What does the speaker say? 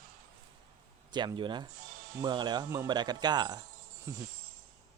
แจ่มอยู่นะ เมืองอะไรวะ เมืองมาดากัสการ์